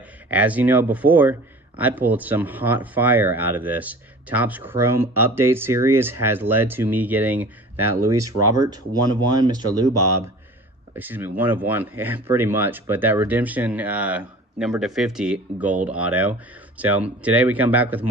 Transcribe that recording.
As you know before, I pulled some hot fire out of this. Topps Chrome Update Series has led to me getting that Luis Robert 1 of 1, Mr. Lubob. Excuse me, 1 of 1, yeah, pretty much. But that redemption number to 50 gold auto. So today we come back with